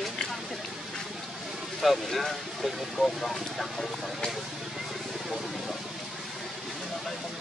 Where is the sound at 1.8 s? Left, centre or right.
Centre.